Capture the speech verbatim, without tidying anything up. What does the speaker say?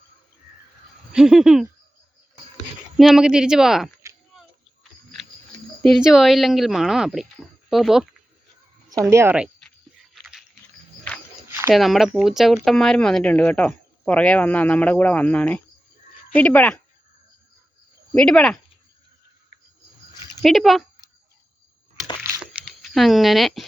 ഇനി നമുക്ക് തിരിച്ചു പോകാം. തിരിച്ചു പോയില്ലെങ്കിൽ മണം അപ്പടി. പോ പോ, സന്ധ്യ പറയും. നമ്മുടെ പൂച്ചക്കുട്ടന്മാരും വന്നിട്ടുണ്ട് കേട്ടോ. പുറകെ വന്നാ, നമ്മുടെ കൂടെ വന്നാണേ. വീട്ടിൽ പോടാ, വീട്ടിൽ പോടാ, വീട്ടിൽ പോ. അങ്ങനെ.